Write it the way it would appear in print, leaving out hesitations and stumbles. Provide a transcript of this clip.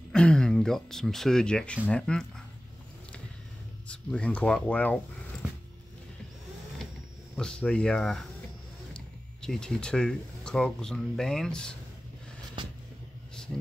Got some surge action happening. It's working quite well with the GT2 cogs and bands.